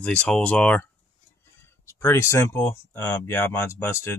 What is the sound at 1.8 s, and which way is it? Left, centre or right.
Speech, centre.